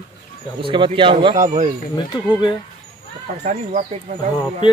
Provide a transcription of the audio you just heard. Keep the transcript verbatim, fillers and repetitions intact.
उसके बाद क्या हुआ? मृत्यु हो गया। परेशानी हुआ, पेट में दर्द। हाँ, पेट।